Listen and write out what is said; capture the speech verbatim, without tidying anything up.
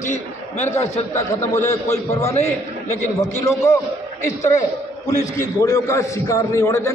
थी। मैंने कहा संस्था खत्म हो जाए कोई परवाह नहीं, लेकिन वकीलों को इस तरह पुलिस की गोलियों का शिकार नहीं होने देंगे।